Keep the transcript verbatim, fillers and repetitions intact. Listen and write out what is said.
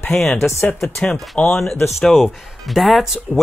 Pan, to set the temp on the stove. That's where